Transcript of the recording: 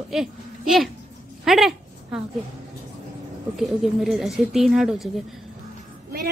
ए ये हट रे। हाँ okay okay okay, मेरे ऐसे 3 हार्ट हो चुके।